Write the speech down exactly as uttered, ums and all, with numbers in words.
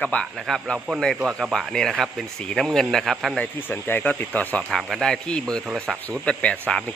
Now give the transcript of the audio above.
กระบะนะครับ เราพ่นในตัวกระบะเนี่ยนะครับเป็นสีน้ำเงินนะครับ ท่านใดที่สนใจก็ติดต่อสอบถามกันได้ที่เบอร์โทรศัพท์ ศูนย์ แปด แปด สาม